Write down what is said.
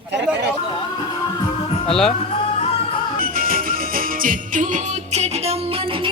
Hello. చెట్టు చెట్టమ్మను.